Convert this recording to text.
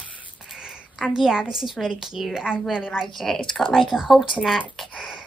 And yeah, this is really cute. I really like it. It's got like a halter neck.